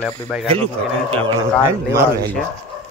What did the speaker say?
આપણી બાઈક આગળ મૂકીને કાર લેવા આવી છે.